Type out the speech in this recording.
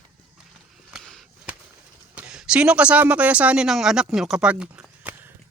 Sino kasama kaya sana ng anak nyo kapag